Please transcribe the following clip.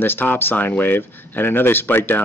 This top sine wave and another spike down.